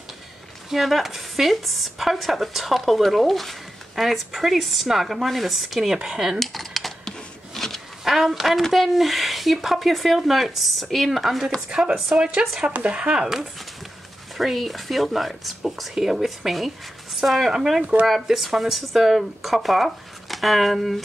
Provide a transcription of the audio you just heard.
Yeah, that fits. Pokes out the top a little, and it's pretty snug. I might need a skinnier pen. And then you pop your Fieldnotes in under this cover. So I just happen to have 3 field notes books here with me. So I'm going to grab this one. This is the copper, and